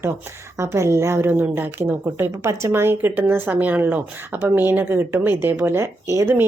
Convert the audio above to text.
കേട്ടോ. അപ്പോൾ എല്ലാവരും ഒന്ന് ഉണ്ടാക്കി നോക്കൂട്ടോ. ഇപ്പോൾ പച്ചമാങ്ങ കിട്ടുന്ന സമയമാണല്ലോ. അപ്പോൾ മീനൊക്കെ കിട്ടുമ്പോൾ ഇതേപോലെ ഏത് മീൻ.